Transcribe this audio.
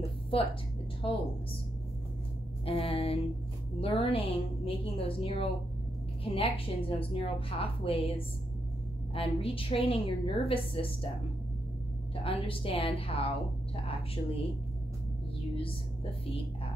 The foot, the toes, and learning, making those neural connections, those neural pathways, and retraining your nervous system to understand how to actually use the feet.